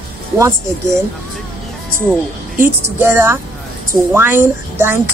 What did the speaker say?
Once again to eat together, to wine, dine.